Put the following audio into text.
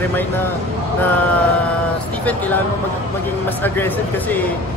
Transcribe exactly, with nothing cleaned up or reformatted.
Remind na, na Stephen, kailangan mo mag, maging mas aggressive kasi.